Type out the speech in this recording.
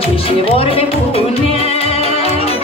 Și vorbe bune.